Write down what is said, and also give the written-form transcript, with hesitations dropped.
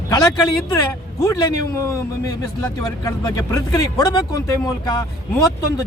ಕಳಕಳಿ ಇದ್ದರೆ ಕೂಡಲೇ ನೀವು ಮೀಸಲಾತಿ ವರ್ಗೀಕರಣದ ಬಗ್ಗೆ ಪ್ರತಿಕ್ರಿಯೆ ಕೊಡಬೇಕು ಅಂತ ಈ ಮೂಲಕ 31.